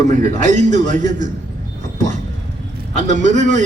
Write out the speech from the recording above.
5 வயது. அப்பா, அந்த மிருகம்.